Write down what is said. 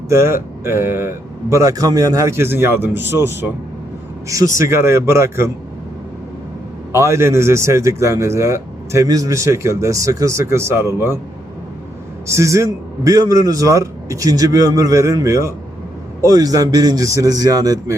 De bırakamayan herkesin yardımcısı olsun. Şu sigarayı bırakın. Ailenize, sevdiklerinize temiz bir şekilde sıkı sıkı sarılın. Sizin bir ömrünüz var, ikinci bir ömür verilmiyor. O yüzden birincisini ziyan etmeyin.